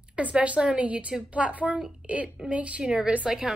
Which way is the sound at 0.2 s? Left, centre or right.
Right.